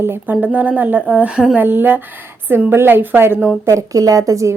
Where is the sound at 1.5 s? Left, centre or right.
Right.